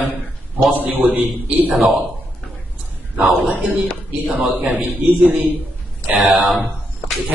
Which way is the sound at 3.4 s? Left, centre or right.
Right.